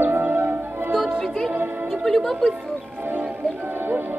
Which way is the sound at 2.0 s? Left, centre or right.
Centre.